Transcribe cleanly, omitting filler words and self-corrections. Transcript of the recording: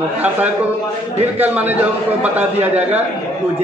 मुख्तार साहब को फिर कल माने जो हमको बता दिया जाएगा। तो।